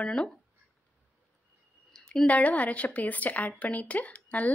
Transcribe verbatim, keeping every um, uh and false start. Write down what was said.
பண்ணணும். இந்த அளவு அரைச்ச பேஸ்ட்டை ஆட் பண்ணிவிட்டு நல்லா.